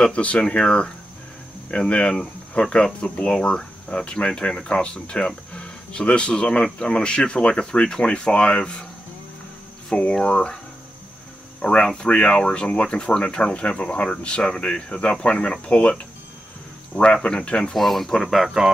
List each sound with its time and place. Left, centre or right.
0.0 s speech: left
9.9 s speech: left
11.8 s speech: left
17.7 s speech: centre